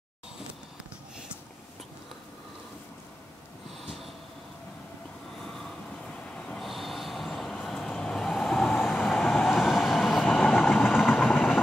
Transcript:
(no speech)